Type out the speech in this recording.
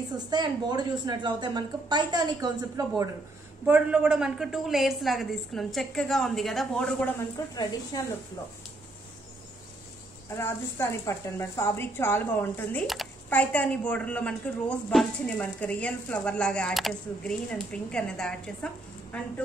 వస్తాయి. And border చూసినట్లయితే మనకు పైథానీ కాన్సెప్ట్ లో బోర్డర్ లో కూడా మనకు 2 లేయర్స్ లాగా తీసుకున్నాం. చక్కగా ఉంది కదా బోర్డర్ కూడా మనకు ట్రెడిషనల్ లుక్ లో రాజస్థానీ పట్టు అనమాట. ఫ్యాబ్రిక్ చాలా బాగుంటుంది. పైథానీ బోర్డర్ లో మనకు రోజ్ బంచ్ ని మనకు రియల్ ఫ్లవర్ లాగా యాడ్ చేస్తూ green and pink అనేది యాడ్ చేస్తాం. అండ్